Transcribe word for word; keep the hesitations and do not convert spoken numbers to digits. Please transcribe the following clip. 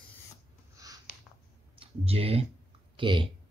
J K.